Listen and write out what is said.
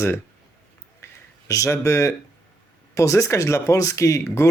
Żeby pozyskać dla Polski.